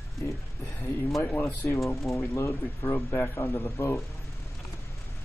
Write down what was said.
You might want to see when we load the grub back onto the boat.